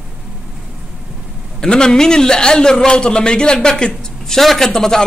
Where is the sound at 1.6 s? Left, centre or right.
Centre.